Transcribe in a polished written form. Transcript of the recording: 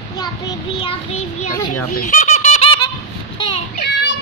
यहाँ पे भी, यहाँ पे भी, यहाँ पे।